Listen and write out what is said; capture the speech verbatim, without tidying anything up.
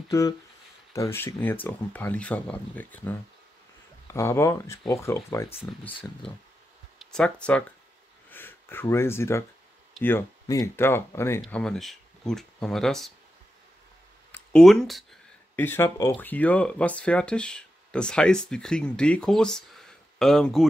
Da schicken wir jetzt auch ein paar Lieferwagen weg, ne? Aber ich brauche ja auch Weizen ein bisschen. So. Zack, zack. Crazy Duck. Hier. Nee, da. Ah, nee, haben wir nicht. Gut, machen wir das. Und ich habe auch hier was fertig. Das heißt, wir kriegen Dekos. Ähm, gut.